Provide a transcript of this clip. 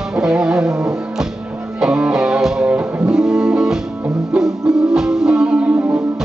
(no speech)